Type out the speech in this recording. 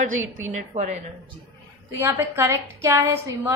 Eat peanut for energy. तो यहाँ पे करेक्ट क्या है? स्विमर।